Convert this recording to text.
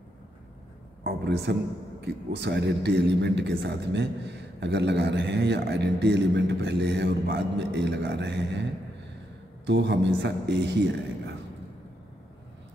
Operation की उस identity element के साथ में अगर लगा रहे हैं या आइडेंटिटी एलिमेंट पहले है और बाद में ए लगा रहे हैं तो हमेशा ए ही आएगा।